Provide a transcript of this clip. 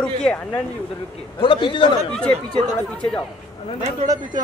रुकिए अन्ना जी, उधर रुकिए, थोड़ा पीछे जाओ, पीछे पीछे थोड़ा पीछे जाओ। मैम थोड़ा पीछे।